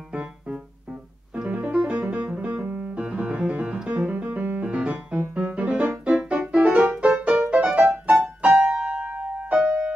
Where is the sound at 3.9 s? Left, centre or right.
Right.